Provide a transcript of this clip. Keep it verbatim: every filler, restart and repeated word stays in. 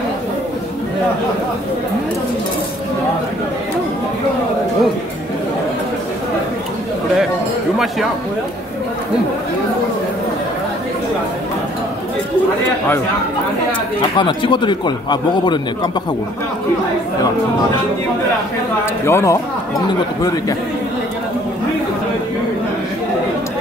오. 그래, 요 맛이야. 음. 아유, 아까 나 찍어드릴걸. 아, 먹어버렸네. 깜빡하고. 제가 연어 먹는 것도 보여드릴게.